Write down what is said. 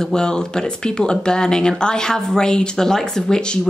The world, but its people are burning, and I have rage the likes of which you